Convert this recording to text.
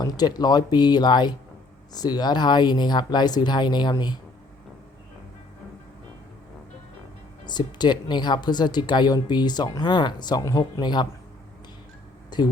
700 ปีลาย เสือไทยนะครับลายสือไทยนะครับนี่ 17 นะครับพฤศจิกายนปี 2526 นะครับ ถือ